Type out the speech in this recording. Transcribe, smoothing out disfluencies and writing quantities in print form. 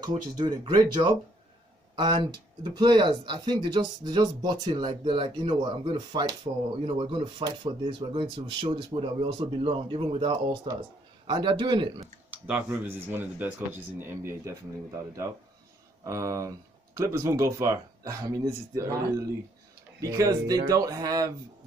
Coach is doing a great job. And the players, I think they just bought in. Like, they're like, you know what, I'm going to fight for, you know, we're going to fight for this. We're going to show this people that we also belong, even without All-Stars. And they're doing it, man. Doc Rivers is one of the best coaches in the NBA, definitely, without a doubt. Clippers won't go far. I mean, this is the early of the league. Because they don't have